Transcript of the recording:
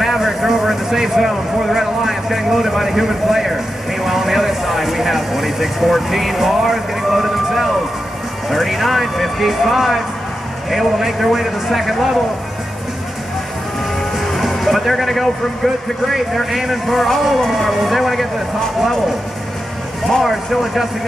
Mavericks are over in the safe zone for the Red Alliance, getting loaded by the human player. Meanwhile, on the other side, we have 26-14 Mars getting loaded themselves. 39-55, able to make their way to the second level. But they're going to go from good to great. They're aiming for all the marbles. They want to get to the top level. Mars still adjusting.